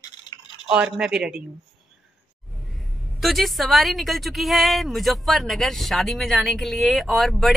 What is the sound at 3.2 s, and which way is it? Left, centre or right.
Speech, centre.